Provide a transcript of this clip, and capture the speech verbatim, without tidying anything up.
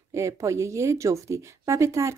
پایه جفتی و به.